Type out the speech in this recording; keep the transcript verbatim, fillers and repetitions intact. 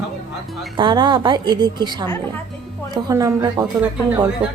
তারা আবার এদেরকে সামলায়। তখন আমরা কত রকম গল্প।